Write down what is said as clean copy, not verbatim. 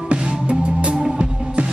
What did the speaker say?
(no speech)